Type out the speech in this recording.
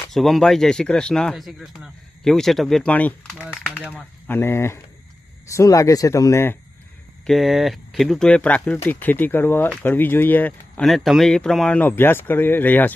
શુભમભાઈ, જય શ્રી કૃષ્ણ. જય શ્રી કૃષ્ણ. કેવું છે તબિયત પાણી? બસ મજામાં. અને શું લાગે છે તમને કે ખેડૂતોએ પ્રાકૃતિક ખેતી કરવી જોઈએ અને તમે એ પ્રમાણેનો અભ્યાસ કરી રહ્યા છો?